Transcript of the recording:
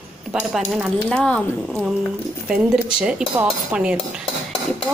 பாருங்கள், நல்லா வெந்துருச்சு. இப்போ ஆஃப் பண்ணிடணும். இப்போது.